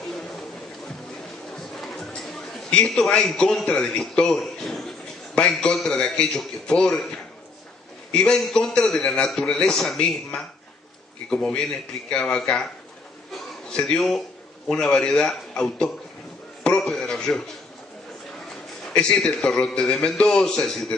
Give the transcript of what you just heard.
Y esto va en contra de la historia, va en contra de aquellos que forjan, y va en contra de la naturaleza misma, que como bien explicaba acá, se dio una variedad autóctona, propia de La Rioja. Existe el torronte de Mendoza, existe